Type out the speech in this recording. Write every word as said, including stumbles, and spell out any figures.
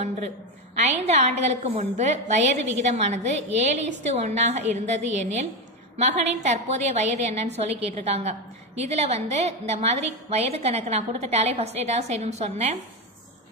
ஒன்று. ஐந்து ஆண்டுகளுக்கு முன்பு வயது விகிதமானது ஏழு is to ஒன்னாக இருந்தது எனில் மகனின் தற்போதைய வயது என்னன்னு சொல்லி கேட்டிருக்காங்க. இதில் வந்து இந்த மாதிரி வயது கணக்கு நான் கொடுத்துட்டாலே ஃபஸ்ட் ஏதாவது செய்யணும்னு சொன்னேன்.